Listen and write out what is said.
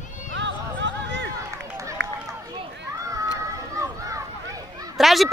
Traži.